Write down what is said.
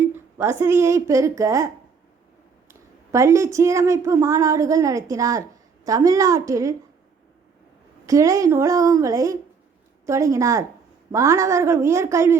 வசதியை பெருக்க பள்ளிச் சீரமைப்பு மாநாடுகள் நடத்தினார். தமிழ்நாட்டில் கிளை நூலகங்களை தொடங்கினார். மாணவர்கள் உயர்கல்வி.